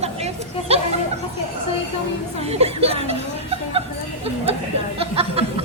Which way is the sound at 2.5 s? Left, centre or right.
Centre.